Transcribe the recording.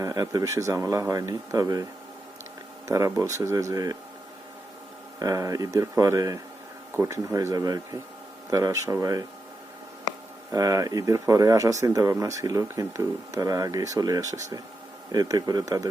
এত বেশি ঝামেলা হয়নি। তবে তারা বলছে যে ঈদের পরে কঠিন হয়ে যাবে আর কি। তারা সবাই ঈদের পরে আসার চিন্তা ভাবনা ছিল, কিন্তু তারা আগেই চলে এসেছে। এতে করে তাদের।